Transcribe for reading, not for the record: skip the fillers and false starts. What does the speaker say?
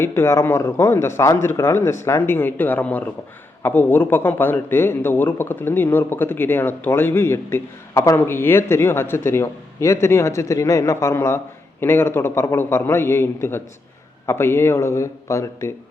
Height வேறு மாதிரி இருக்கும். இந்த சாஞ்சிருக்கனால இந்த ஸ்லாண்டிங் ஹைட்டு வேறு மாதிரி இருக்கும். அப்போ ஒரு பக்கம் 18, இந்த ஒரு பக்கத்துலேருந்து இன்னொரு பக்கத்துக்கு இடையான தொலைவு 8. அப்போ நமக்கு ஏ தெரியும், ஹச் தெரியும். ஏ தெரியும், ஹச் தெரியும்னா என்ன ஃபார்முலா? இணைகரத்தோட பரப்பளவு formula A into H. அப்போ ஏ எவ்வளவு? 18.